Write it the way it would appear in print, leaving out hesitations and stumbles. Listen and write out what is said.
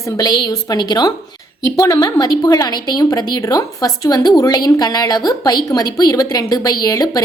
சிம்பிளையே use பண்ணிக்கிறோம். இப்போ நம்ம மதிப்புகள் அனைத்தையும் பிரதியிடுறோம். ஃபர்ஸ்ட் வந்து உருளையின் கன அளவு பைக்கு மதிப்பு 22/7.